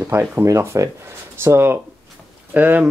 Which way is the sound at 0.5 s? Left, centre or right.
Right.